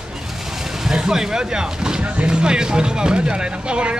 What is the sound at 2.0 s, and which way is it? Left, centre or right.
Speech, right.